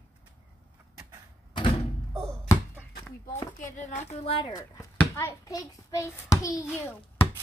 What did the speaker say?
Oh. We both get another letter. I have pig space PU.